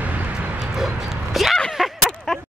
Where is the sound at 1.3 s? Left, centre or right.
Centre.